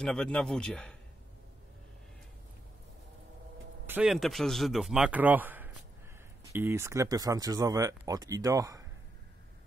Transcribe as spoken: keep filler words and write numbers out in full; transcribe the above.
Nawet na wódzie. Przejęte przez Żydów Makro i sklepy franczyzowe od I do.